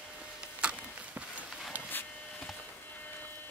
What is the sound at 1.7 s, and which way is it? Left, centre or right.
Printer, right.